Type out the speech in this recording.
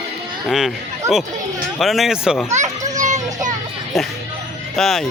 হ্যাঁ, ও হয়রান হয়ে গেছো তাই।